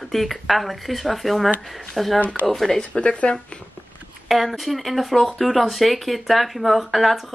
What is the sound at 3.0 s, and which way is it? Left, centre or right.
Speech, left.